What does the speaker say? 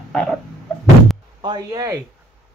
Oh, yay.